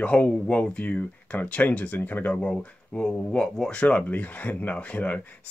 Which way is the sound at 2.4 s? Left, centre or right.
Centre.